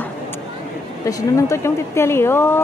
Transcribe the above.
Tam sim no neeg tuaj coob tiag tiag li.